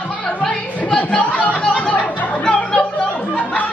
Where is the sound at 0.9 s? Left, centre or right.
Left.